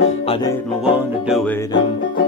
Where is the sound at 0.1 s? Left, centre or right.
Left.